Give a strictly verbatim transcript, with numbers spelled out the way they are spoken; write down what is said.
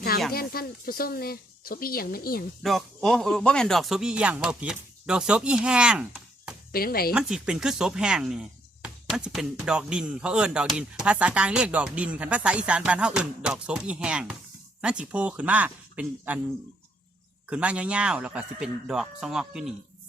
ถามแทนท่านผู้ชมเนี่ยศพอีหยังมันอีหยัง ดอกโอ้โอ้บ่แม่นดอกศพอีเอียงเว้าผิด ดอกศพอีแห้ง เป็นจังได มันสิเป็นคือศพแห้งนี่ มันสิเป็นดอกดินเขาเอิ้นดอกดิน ภาษากลางเรียกดอกดินคันภาษาอีสานบ้านเฮาเอิ้นดอกศพอีแห้งนั่นสิโผล่ขึ้นมาเป็นอันขึ้นมายาวๆแล้วก็สิเป็นดอกสงอกอยู่นี่